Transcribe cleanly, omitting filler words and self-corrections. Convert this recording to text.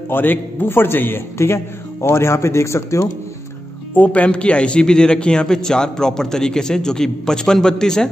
और एक बूफर चाहिए, ठीक है। और यहाँ पे देख सकते हो ओप एम्प की आईसी भी दे रखी है यहाँ पे 4 प्रॉपर तरीके से, जो कि 5532 है।